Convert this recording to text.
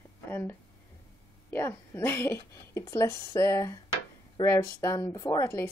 And yeah, it's less rares than before at least.